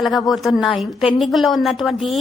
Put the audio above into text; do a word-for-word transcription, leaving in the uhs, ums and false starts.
కలగబోతున్నాయి. Pending లో ఉన్నటువంటి.